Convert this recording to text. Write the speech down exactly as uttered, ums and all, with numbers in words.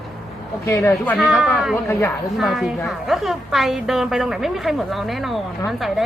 โอเคเลย ทุกวันนี้เขาก็ลดขยะแล้วที่มาจริงนะ ใช่ค่ะก็คือไปเดินไปตรงไหนไม่มีใครเหมือนเราแน่นอนมั่นใจได้